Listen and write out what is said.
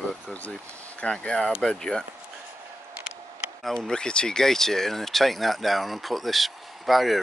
Because they can't get out of bed yet. An old rickety gate here, and they've taken that down and put this barrier.